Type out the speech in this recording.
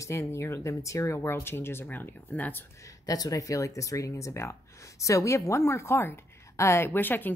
Understand the material world changes around you. And that's what I feel like this reading is about. So we have one more card. I wish I can.